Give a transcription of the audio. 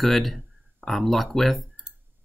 good luck with.